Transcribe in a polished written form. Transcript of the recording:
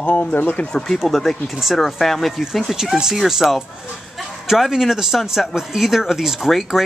Home. They're looking for people that they can consider a family. If you think that you can see yourself driving into the sunset with either of these great, great